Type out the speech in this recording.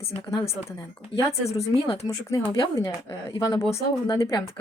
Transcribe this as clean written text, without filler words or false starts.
На канали Салтаненко. Я це зрозуміла, тому що книга об'явлення Івана Богослова, вона не прям така.